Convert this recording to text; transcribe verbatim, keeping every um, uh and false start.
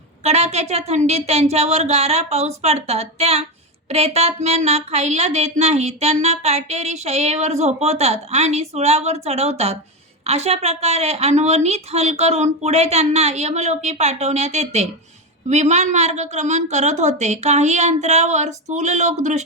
कडाक्याच्या थंडीत त्यांच्यावर गारा पाऊस पाडतात. त्या प्रेतात्म्यांना खायला देत नाहीत. त्यांना काटेरी शय्येवर झोपवतात आणि सुळावर चढवतात. अशा प्रकारे अनवनीत हाल करून पुढे त्यांना यमलोकी पाठवण्यात येते. विमान मार्गक्रमण करत होते. काही अंतरावर स्थूललोक.